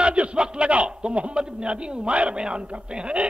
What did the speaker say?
जिस वक्त लगा तो मोहम्मद इब्न अबी उमैर बयान करते हैं।